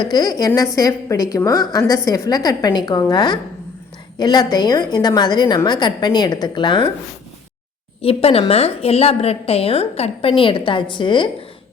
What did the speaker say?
உங்களுக்கு என்ன சேஃப் பிடிக்குமோ அந்த சேஃபில் கட் பண்ணிக்கோங்க. எல்லாத்தையும் இந்த மாதிரி நம்ம கட் பண்ணி எடுத்துக்கலாம். இப்போ நம்ம எல்லா ப்ரெட்டையும் கட் பண்ணி எடுத்தாச்சு.